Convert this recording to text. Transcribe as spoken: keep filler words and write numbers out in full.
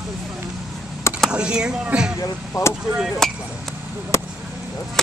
Out here? You gotta follow through your hips.